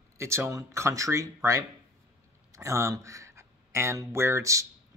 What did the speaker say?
its own country, right? And where it's